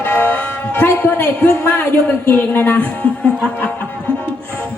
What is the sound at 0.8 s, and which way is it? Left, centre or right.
A man's voice, left.